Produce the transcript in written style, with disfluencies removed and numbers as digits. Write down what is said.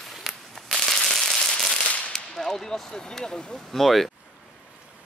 Bij Aldi was het €3, toch? Mooi.